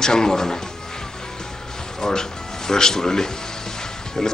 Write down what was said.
Չեմ մոռանա։ Ար, վերջ տուր էլի։